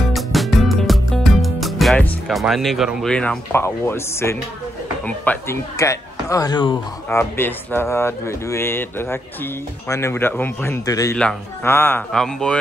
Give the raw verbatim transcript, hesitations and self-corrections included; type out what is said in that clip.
Guys, kat mana korang boleh nampak Watson empat tingkat? Aduh, habislah duit-duit lelaki. Mana budak perempuan tu dah hilang? Ha, amboi.